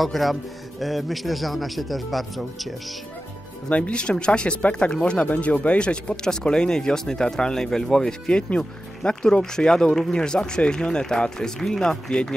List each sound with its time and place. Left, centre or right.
0.0 s a man's voice: centre
3.6 s speech: left
5.3 s speech: left